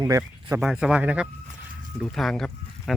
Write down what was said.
แบบสบายๆนะครับ ดูทางครับ